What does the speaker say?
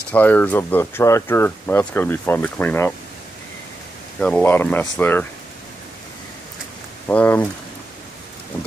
Tires of the tractor, that's going to be fun to clean up. Got a lot of mess there.